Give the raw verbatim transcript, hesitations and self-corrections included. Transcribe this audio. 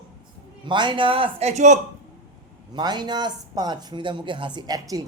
Minus, এই চুপ, minus পাঁচ। সুনিতার মুখে হাসি এক চিল।